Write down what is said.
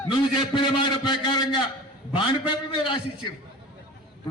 నువ్వు చెప్పిన మాట ప్రకారంగా బాండ్ పేపర్ మీద రాసి ఇచ్చారు.